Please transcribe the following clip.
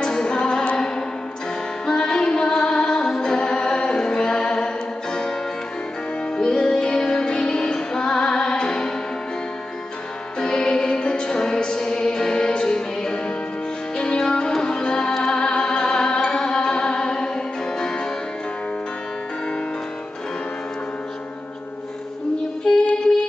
To heart, my mother asks, will you be fine with the choices you make in your life? And you pick me.